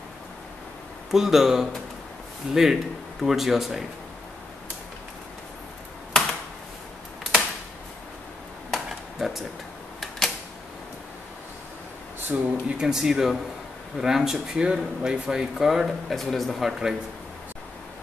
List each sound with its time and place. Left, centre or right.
1.1 s speech: centre
8.7 s a sound: centre
12.3 s speech: right
12.6 s speech: centre